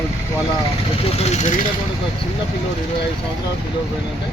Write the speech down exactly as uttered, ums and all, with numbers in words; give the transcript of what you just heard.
వాళ్ళ ప్రతి ఒక్కరికి జరిగినటువంటి ఒక చిన్న పిల్లోడు, ఇరవై ఐదు సంవత్సరాల పిల్లోడు పోయినంటే.